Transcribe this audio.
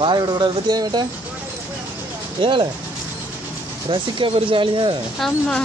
வாய் விடக்கூடாது பத்தியா விட்ட ஏழை ரசிக்கா ஒரு ஜாலியா. ஆமா.